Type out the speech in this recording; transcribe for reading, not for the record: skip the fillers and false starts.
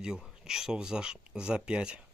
Часов за 5.